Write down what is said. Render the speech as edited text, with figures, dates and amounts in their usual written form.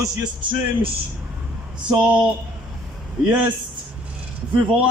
Jest czymś, co jest wywołane.